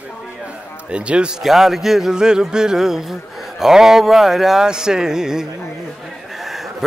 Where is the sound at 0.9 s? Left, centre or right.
Centre.